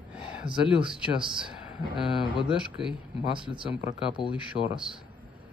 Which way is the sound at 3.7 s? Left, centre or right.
Left.